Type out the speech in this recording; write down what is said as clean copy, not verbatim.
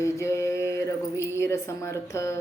जय रघुवीर समर्थ.